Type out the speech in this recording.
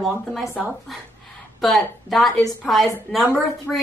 Want them myself. But that is prize number 3.